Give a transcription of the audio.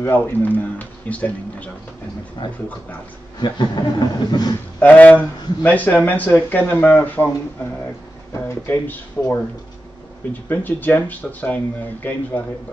Wel in een instelling en zo. En met heel veel gepraat. Ja. De meeste mensen kennen me van Games voor puntje puntje Jams. Dat zijn games waar,